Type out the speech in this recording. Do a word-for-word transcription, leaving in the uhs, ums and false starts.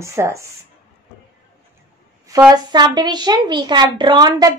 First subdivision, we have drawn the